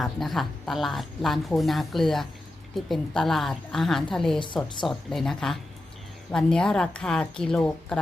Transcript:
ดนะคะ ตลาดลานโพนาเกลือที่เป็นตลาดอาหารทะเลสดๆเลยนะคะ วันนี้ราคากิโลก